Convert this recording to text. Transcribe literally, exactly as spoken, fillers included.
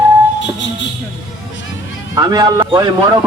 আমি আল্লাহ ওই মর।